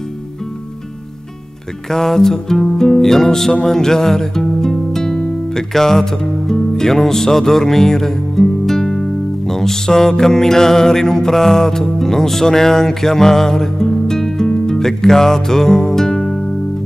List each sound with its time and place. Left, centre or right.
1.9 s music: centre